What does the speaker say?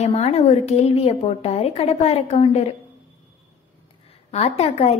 நியாயமான ஒரு கேள்வியை போட்டாரு கடப்பார கவுண்டர். ஆத்தாக்காரி.